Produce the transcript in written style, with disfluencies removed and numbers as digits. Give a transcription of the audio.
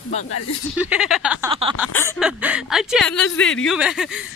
बगल। अच्छे एंगल्स दे रही हूँ मैं।